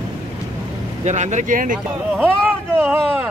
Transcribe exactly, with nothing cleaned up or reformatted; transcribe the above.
జర అందరికీ. జోహార్ జోహార్.